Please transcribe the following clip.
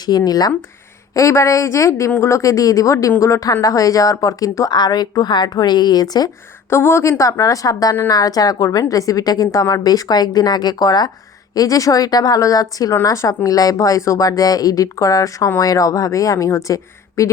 নিলাম। এইবারে এই যে ডিমগুলোকে দিয়ে দিব। ডিমগুলো ঠান্ডা হয়ে যাওয়ার পর কিন্তু আরও একটু হার্ড হয়ে গিয়েছে, তবুও কিন্তু আপনারা সাবধানে নাড়াচাড়া করবেন। রেসিপিটা কিন্তু আমার বেশ কয়েকদিন আগে করা। এই যে শরীরটা ভালো যাচ্ছিল না, সব মিলায় ভয়েস ওভার দেয়, এডিট করার সময়ের অভাবে আমি হচ্ছে ভিডিও।